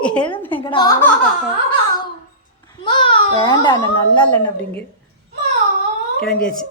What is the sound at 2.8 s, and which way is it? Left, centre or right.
Babbling, centre.